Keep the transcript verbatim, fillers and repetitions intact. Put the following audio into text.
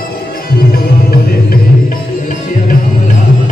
बोले।